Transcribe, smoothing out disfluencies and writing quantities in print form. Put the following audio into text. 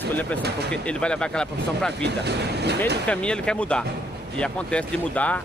Escolher a profissão, porque ele vai levar aquela profissão para a vida. No meio do caminho ele quer mudar. E acontece de mudar.